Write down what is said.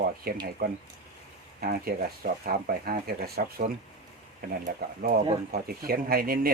อเขียนให้ก่อน ห่าเทื่อก็สอบถามไป ห่าเทื่อก็สับสน ฉะนั้นแล้วก็รอเบิ่งพ่อจะเขียนให้เน้นๆ